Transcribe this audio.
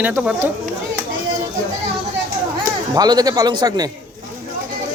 নে তো পারতো, ভালো দেখে পালং শাক নে।